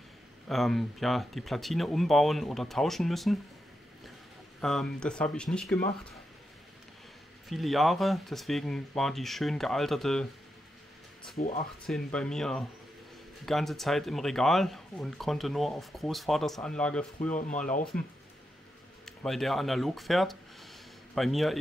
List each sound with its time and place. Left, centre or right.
0.5 s speech: centre
4.6 s speech: centre
7.4 s speech: centre
11.3 s speech: left
11.8 s speech: centre